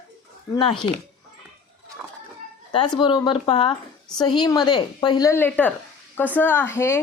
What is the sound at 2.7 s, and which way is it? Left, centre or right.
Speech, centre.